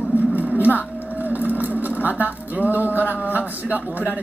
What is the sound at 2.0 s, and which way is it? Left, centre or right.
Speech, right.